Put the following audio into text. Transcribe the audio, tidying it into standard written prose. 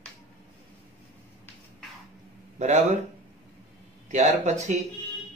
બરાબર? ત્યાર પછી.